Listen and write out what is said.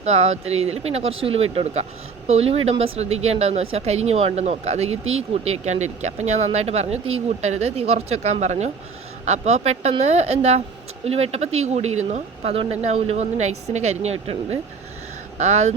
ആവാത്ത രീതിയിൽ പിന്നെ കുറച്ച് ഉലുവ ഇട്ട് കൊടുക്കുക. അപ്പോൾ ഉലുവ ഇടുമ്പോൾ ശ്രദ്ധിക്കേണ്ടതെന്ന് വെച്ചാൽ കരിഞ്ഞു പോകാണ്ട് നോക്കുക, അത് ഈ തീ കൂട്ടി വെക്കാണ്ടിരിക്കുക. അപ്പം ഞാൻ നന്നായിട്ട് പറഞ്ഞു തീ കൂട്ടരുത്, തീ കുറച്ച് വെക്കാൻ പറഞ്ഞു. അപ്പോൾ പെട്ടെന്ന് എന്താ ഉലുവ ഇട്ടപ്പോൾ തീ കൂടിയിരുന്നു. അപ്പോൾ അതുകൊണ്ട് തന്നെ ആ ഉലുവ ഒന്ന് നൈസിന് കരിഞ്ഞു പോയിട്ടുണ്ട്. അത്.